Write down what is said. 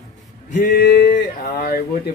He, hayi kodwa.